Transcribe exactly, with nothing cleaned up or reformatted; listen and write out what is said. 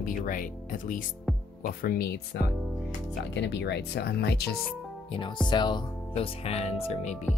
Be right. At least, well, for me, it's not, it's not gonna be right. So I might just, you know, sell those hands or maybe.